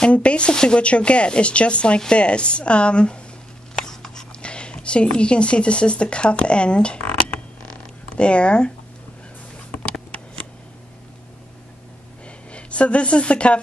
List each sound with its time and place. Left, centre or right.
0.0 s speech: left
3.7 s writing: centre
4.4 s speech: left
8.2 s speech: left
9.8 s a sound: left
12.4 s a woman's voice: left